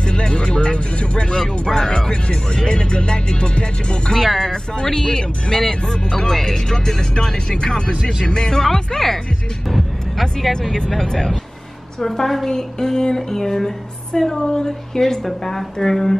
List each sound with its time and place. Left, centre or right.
0.0 s speech: left
4.1 s speech: centre
4.4 s speech: centre
9.7 s vehicle: centre
10.7 s speech: centre